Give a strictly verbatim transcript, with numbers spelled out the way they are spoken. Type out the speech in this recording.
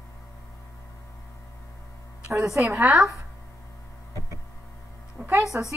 Or the same half. Okay, so C.